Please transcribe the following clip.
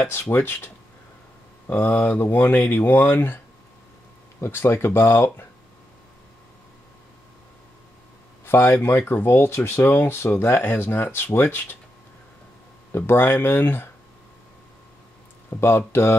Switched. The 181 looks like about 5 microvolts or so, so that has not switched. The Brymen about